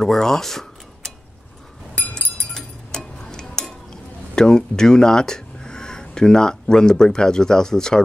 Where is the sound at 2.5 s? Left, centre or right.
Centre.